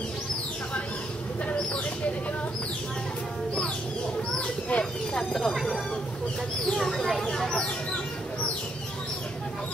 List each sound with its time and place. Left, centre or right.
4.4 s a sound: left
5.1 s speech: centre
6.8 s speech: centre